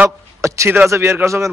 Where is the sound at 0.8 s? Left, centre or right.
Right.